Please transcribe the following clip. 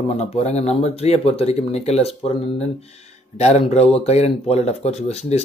பண்ண போகிறாங்க. நம்பர் 3 பொறுத்த வரைக்கும் Nicholas Pooran, Darren Bravo, Kieron Pollard, of course West Indies.